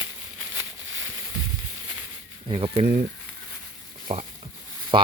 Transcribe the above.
อันนี้ก็เป็น ฝ